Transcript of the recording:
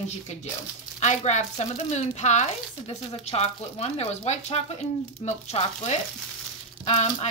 You could do. I grabbed some of the MoonPies. This is a chocolate one. There was white chocolate and milk chocolate. I